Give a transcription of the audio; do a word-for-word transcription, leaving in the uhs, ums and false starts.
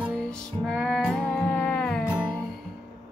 Wish my.